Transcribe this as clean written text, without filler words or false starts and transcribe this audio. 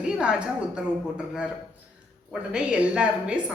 ராஜா உத்தரவு போட்டுடுறாரு. உடனே எல்லாருமே.